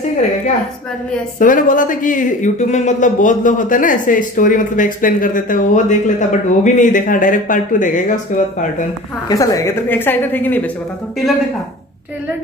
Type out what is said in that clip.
ऐसे करेगा क्या इस बार भी ऐसे? तो मैंने बोला था कि YouTube में मतलब बहुत लोग होते हैं ना ऐसे स्टोरी मतलब एक्सप्लेन कर देते हैं, वो देख लेता, बट वो भी नहीं देखा, डायरेक्ट पार्ट 2 देखेगा, उसके बाद पार्ट 1। हाँ। कैसा लगेगा तेरे को? एक्साइटेड है कि नहीं वैसे बता तो? ट्रेलर देखा? ट्रेलर।